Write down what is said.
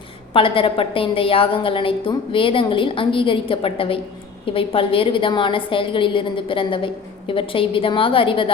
பலதரப்பட்ட இந்த யாகங்கள் அனைத்தும் வேதங்களில் அங்கீகரிக்கப்பட்டவை. இவை பல்வேறு விதமான செயல்களிலிருந்து பிறந்தவை. இவற்றை இவ்விதமாக அறிவதால்.